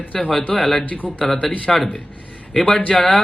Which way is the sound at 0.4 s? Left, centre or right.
Left.